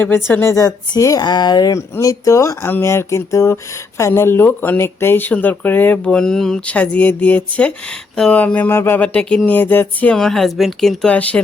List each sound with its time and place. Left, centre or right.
0.3 s speech: left
0.5 s speech: left
1.7 s speech: left
6.1 s speech: centre
6.7 s speech: centre
8.1 s speech: centre
8.4 s speech: left
8.7 s speech: left
9.0 s speech: left
10.2 s speech: centre
11.1 s speech: centre